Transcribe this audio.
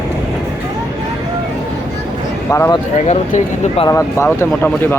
পারাবাত 11 থেকে কিন্তু পারাবাত 12-তে মোটামুটি।